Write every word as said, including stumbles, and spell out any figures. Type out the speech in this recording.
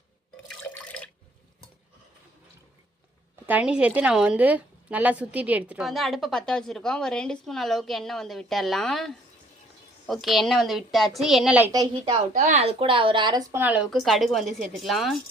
தண்ணி சேர்த்து நம்ம வந்து நல்லா சுற்றிட்டு எடுத்துகிட்டு வந்து அடுப்பை பற்ற வச்சுருக்கோம். ஒரு ரெண்டு ஸ்பூன் அளவுக்கு எண்ணெய் வந்து விட்டுடலாம். ஓகே, எண்ணெய் வந்து விட்டாச்சு. எண்ணெய் லைட்டாக ஹீட் ஆகட்டும். அது கூட ஒரு அரை ஸ்பூன் அளவுக்கு கடுகு வந்து சேர்த்துக்கலாம்.